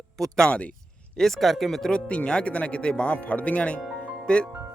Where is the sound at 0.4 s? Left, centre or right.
Left.